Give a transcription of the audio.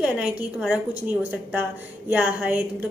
कहना है कि तुम्हारा कुछ नहीं हो सकता या हाय तुम तो।